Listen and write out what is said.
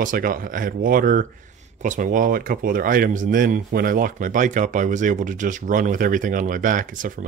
Plus I had water, plus my wallet, a couple other items. And then when I locked my bike up, I was able to just run with everything on my back except for my